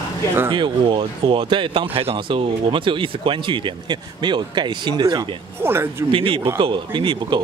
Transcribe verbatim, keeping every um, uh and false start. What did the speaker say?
因为我我在当排长的时候，我们只有一直关据点，没有没有盖新的据点。后来就兵力不够了，兵力不够。